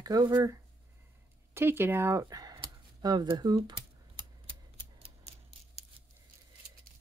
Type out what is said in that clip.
Over, take it out of the hoop.